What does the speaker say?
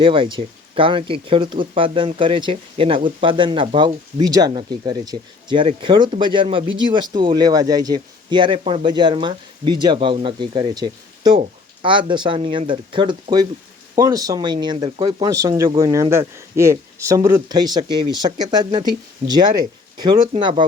લેવાય છે, કારણ કે ખેડૂત ઉત્પાદન કરે છે, એના ઉત્પાદનના ભાવ બીજા નક્કી કરે છે. જ્યારે ખેડૂત બજારમાં બીજી વસ્તુઓ લેવા જાય છે ત્યારે પણ બજારમાં બીજા ભાવ નક્કી કરે છે. તો આ દશાની અંદર ખેડૂત કોઈ પણ સમયની અંદર, કોઈ પણ સંજોગોની અંદર એ સમૃદ્ધ થઈ શકે એવી શક્યતા જ નથી. જ્યારે ખેડૂતના ભાવ.